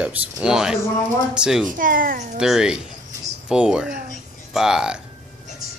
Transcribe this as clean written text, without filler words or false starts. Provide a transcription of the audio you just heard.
1, 2, 3, 4, 5.